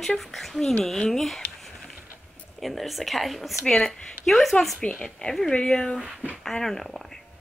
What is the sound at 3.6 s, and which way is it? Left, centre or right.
Speech, centre.